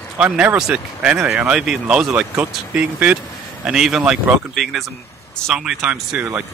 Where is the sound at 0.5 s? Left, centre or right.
Centre.